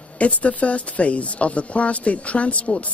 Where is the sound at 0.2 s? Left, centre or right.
Left.